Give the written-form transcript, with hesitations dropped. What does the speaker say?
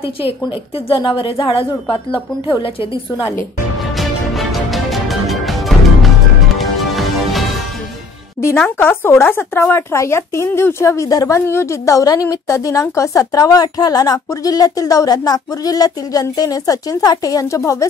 तिची एकूण 31 जनावरे झाडाझुडपात लपून ठेवल्याचे दिसून आले. दिनांक 16, 17 व 18 या 3 दिवसीय विदर्भ नियोजित दौऱ्यानिमित्त दिनांक 17 व 18ला नागपूर जिल्ह्यातील दौऱ्यात नागपूर जिल्ह्यातील जनतेने सचिन साठे यांचे भव्य.